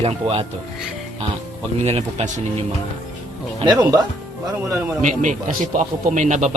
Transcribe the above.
Lang po ato. Huwag niyo na lang po pansinin yung mga Meron ba? Parang wala naman ako Kasi po ako po may nababa.